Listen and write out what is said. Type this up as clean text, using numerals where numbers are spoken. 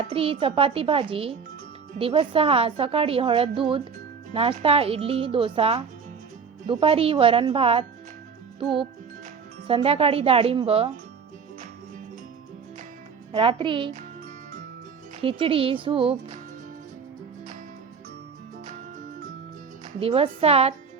रात्री चपाती भाजी. दिवस 6, सकाळी हळद दूध, नाश्ता इडली डोसा, दुपारी वरण भात तूप, संध्याकाळी डाळिंब, रात्री खिचडी सूप. दिवस 7.